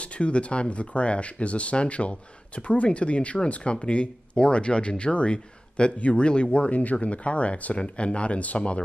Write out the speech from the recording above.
To the time of the crash is essential to proving to the insurance company or a judge and jury that you really were injured in the car accident and not in some other.